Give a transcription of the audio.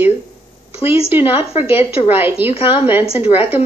Please do not forget to write you comments and recommend.